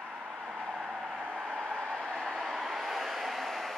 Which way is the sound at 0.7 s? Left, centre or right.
Right.